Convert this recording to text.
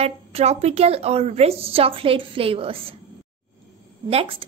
Tropical or rich chocolate flavors. Next,